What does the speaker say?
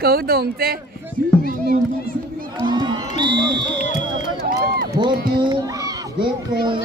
Ko dong che. 14 game point.